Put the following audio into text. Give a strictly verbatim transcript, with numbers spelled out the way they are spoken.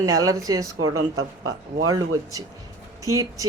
అల్లరి చేసుకోవడం తప్ప వాళ్ళు వచ్చి తీర్చి.